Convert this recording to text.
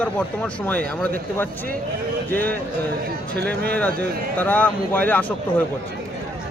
বর্তমান সময়ে আমরা দেখতে পাচ্ছি যে ছেলেমেয়েরা যে তারা মোবাইলে আসক্ত হয়ে পড়ছে।